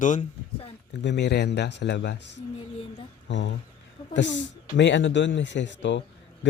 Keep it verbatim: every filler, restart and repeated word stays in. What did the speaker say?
Doon, Saan? Nagmemerenda sa labas. May merienda? Oo. Paano? Tas may ano doon, may sesto.